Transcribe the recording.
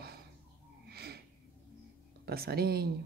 Passarinho.